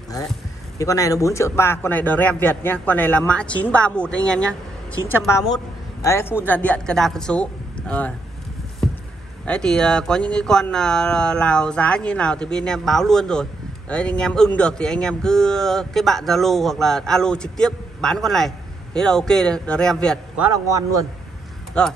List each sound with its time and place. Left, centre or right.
0.7 s speech: centre
9.5 s speech: centre
21.8 s speech: centre